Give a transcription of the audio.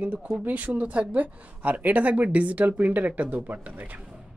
কিন্তু খুবই সুন্দর থাকবে। আর এটা থাকবে ডিজিটাল প্রিন্টের একটা দোপাট্টা, দেখেন।